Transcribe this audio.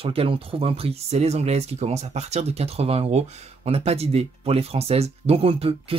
Sur lequel on trouve un prix, c'est les anglaises qui commencent à partir de 80 €. On n'a pas d'idée pour les françaises, donc on ne peut que